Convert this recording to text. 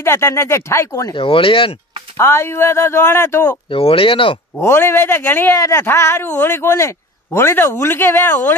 तने जे ठाई कोनी। ये होळी है न? आई हुए तो जोणे तू। ये होळी है नो? होळी वे तो घणी है, तो था हारू होळी कोनी। होळी तो हुलके वे, होळी।